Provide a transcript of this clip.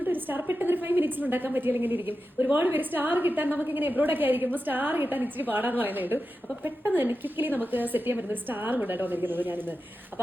ഒരു സ്റ്റാർ പെട്ടെന്ന് ഒരു 5 മിനിറ്റ്സിൽ ഉണ്ടാക്കാൻ പറ്റിയില്ലെങ്കിൽ ഇരിക്കും. ഒരുപാട് പേര് സ്റ്റാർ കിട്ടാൻ നമുക്കിങ്ങനെ എബ്രോഡൊക്കെ ആയിരിക്കുമ്പോൾ സ്റ്റാർ കിട്ടാൻ ഇച്ചിരി പാടാന്ന് പറയുന്നത് കേട്ടു. അപ്പോൾ പെട്ടെന്ന് തന്നെ ക്വിക്കിലി നമുക്ക് സെറ്റ് ചെയ്യാൻ പറ്റുന്ന ഒരു സ്റ്റാർ കൊണ്ടായിട്ട് വന്നിരിക്കുന്നത് ഞാനിന്ന്. അപ്പോൾ.